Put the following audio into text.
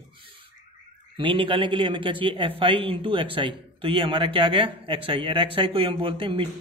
Mean निकालने के लिए हमें क्या चाहिए, Fi into Xi। तो ये हमारा क्या आ गया, XI, और XI को हम बोलते हैं।